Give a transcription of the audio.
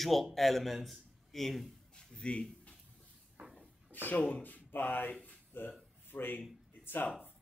Visual elements in the shown by the frame itself.